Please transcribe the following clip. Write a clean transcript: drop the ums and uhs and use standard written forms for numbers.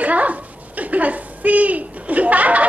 खस्सी।